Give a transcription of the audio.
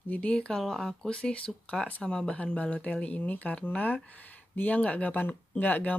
Jadi kalau aku sih suka sama bahan Balotelli ini karena dia nggak gampang.